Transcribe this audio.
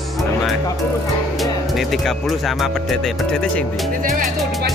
Sama. Ini 30 sama pedete. Pedete sing ndi? Ini cewek tuh.